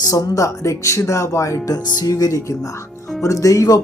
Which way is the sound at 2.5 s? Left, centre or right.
Left.